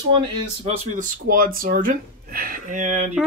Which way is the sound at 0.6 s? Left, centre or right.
Right.